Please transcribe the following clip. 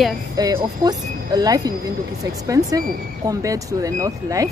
Yes. Of course, life in Windhoek is expensive compared to the north life.